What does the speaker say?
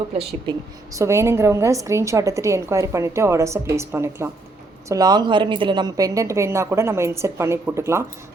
Plus shipping. So வேணுங்கிறவங்க screenshot எடுத்துகிட்டு enquiry பண்ணிவிட்டு ஆர்டர்ஸை ப்ளேஸ் பண்ணிக்கலாம். ஸோ லாங் ஹாரம், இதில் நம்ம பெண்டன்ட் வேணுன்னா கூட நம்ம இன்செர்ட் பண்ணி போட்டுக்கலாம்.